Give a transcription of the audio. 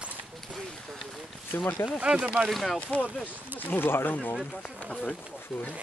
Foi marcado. Anda, Marinel, foda-se. Mudaram o nome. Ah, foi? Foi.